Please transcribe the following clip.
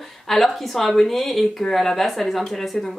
alors qu'ils sont abonnés et qu'à la base ça les intéressait. Donc.